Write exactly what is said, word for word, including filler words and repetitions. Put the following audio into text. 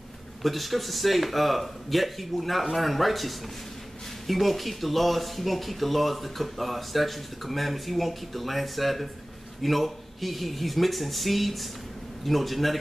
But the scriptures say, uh, yet he will not learn righteousness. He won't keep the laws. He won't keep the laws, the uh, statutes, the commandments. He won't keep the land Sabbath. You know, he, he he's mixing seeds, you know, genetic.